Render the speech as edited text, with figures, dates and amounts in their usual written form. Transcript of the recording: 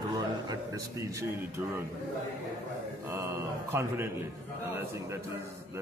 Run at the speed she needed to run confidently, and I think that is.